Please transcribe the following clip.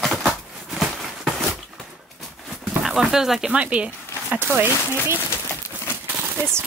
That one feels like it might be a toy, maybe. This